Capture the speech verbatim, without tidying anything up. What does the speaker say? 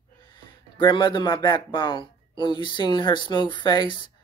Grandmother, my backbone. When you seen her smooth face,